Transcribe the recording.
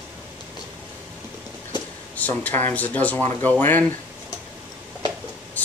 Sometimes it doesn't want to go in.